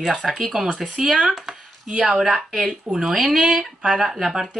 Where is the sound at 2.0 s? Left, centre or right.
Centre.